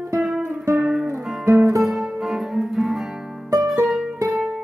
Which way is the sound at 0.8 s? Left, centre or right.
Centre.